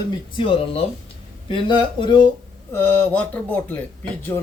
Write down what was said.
Mixie ഒരെണ്ണം, പിന്നെ ഒരു വാട്ടർ ബോട്ടിൽ പിജോൺ.